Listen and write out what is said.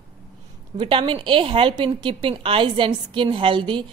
Vitamin A help in keeping eyes and skin healthy.